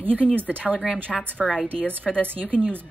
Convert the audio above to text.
You can use the Telegram chats for ideas for this. You can use